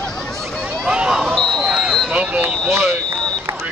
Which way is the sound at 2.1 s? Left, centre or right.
Right.